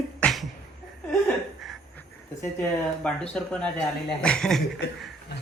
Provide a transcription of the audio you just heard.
तसेच बांडू सर पण आज आलेले आहेत.